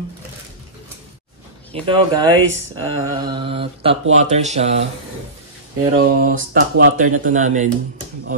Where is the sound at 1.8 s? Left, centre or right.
Centre.